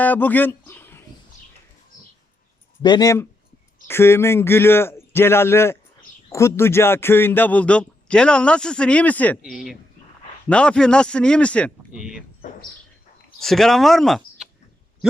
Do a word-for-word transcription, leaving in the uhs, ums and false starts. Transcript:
Bugün benim köyümün gülü Celal'ı Kutluca köyünde buldum. Celal, nasılsın, iyi misin? İyiyim. Ne yapıyorsun, nasılsın, iyi misin? İyiyim. Sigaran var mı?